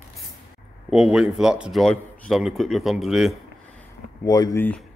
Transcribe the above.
While waiting for that to dry, just having a quick look under here why the